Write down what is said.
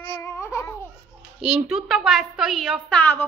In tutto questo io stavo